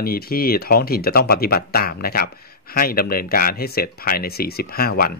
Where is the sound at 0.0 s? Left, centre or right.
Left.